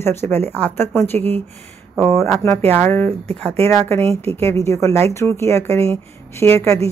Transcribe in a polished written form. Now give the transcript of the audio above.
सबसे पहले आप तक पहुंचेगी। और अपना प्यार दिखाते रहा करें, ठीक है। वीडियो को लाइक ज़रूर किया करें, शेयर कर दीजिए।